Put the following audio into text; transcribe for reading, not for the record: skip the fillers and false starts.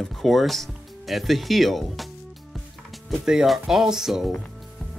Of course, at the heel, but they are also